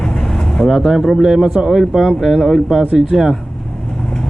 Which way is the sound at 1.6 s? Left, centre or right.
Right.